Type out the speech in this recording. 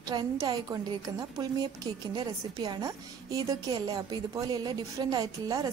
ട്രെൻഡായിക്കൊണ്ടിരിക്കുന്ന pull me up കേക്കിന്റെ റെസിപ്പിയാണ്. ഇതൊക്കെയല്ലേ, അപ്പോൾ ഇതുപോലെയുള്ള ഡിഫറെന്റ് ആയിട്ടുള്ള